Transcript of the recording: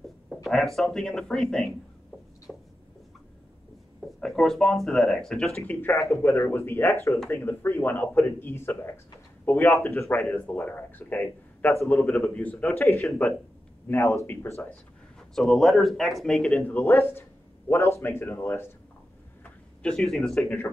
I have something in the free thing that corresponds to that x. And just to keep track of whether it was the x or the thing in the free one, I'll put an e sub x. But we often just write it as the letter x, okay? That's a little bit of abuse of notation, but now let's be precise. So the letters x make it into the list. What else makes it in the list? Just using the signature.